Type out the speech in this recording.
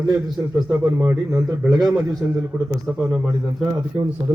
ಅಧಿವೇಶನ ಪ್ರಸ್ತಾಪನೆ ಮಾಡಿ, ನಂತರ ಬೆಳಗಾವಿ ಅಧಿವೇಶನದಲ್ಲಿ ಕೂಡ ಪ್ರಸ್ತಾಪನೆ ಮಾಡಿದ ನಂತರ ಅದಕ್ಕೆ ಒಂದು ಸದನ.